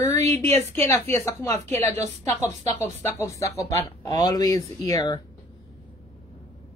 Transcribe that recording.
3 days Kayla face I come off. Kayla just stack up, stack up, stack up, stack up, and always here.